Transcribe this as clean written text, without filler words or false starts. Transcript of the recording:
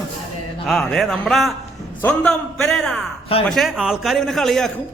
ആ അതെ, നമ്മുടെ സ്വന്തം പെരേര. പക്ഷെ ആൾക്കാർ ഇവനെ കളിയാക്കും.